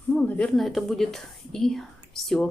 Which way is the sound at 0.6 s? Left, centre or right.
Centre.